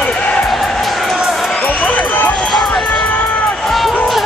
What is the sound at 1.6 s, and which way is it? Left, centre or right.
Crowd, left.